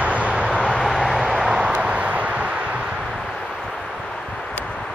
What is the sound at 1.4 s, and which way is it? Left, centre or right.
Vehicle, right.